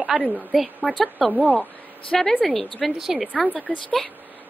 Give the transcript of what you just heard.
あるので、まあ、ちょっともう調べずに自分自身で散策して。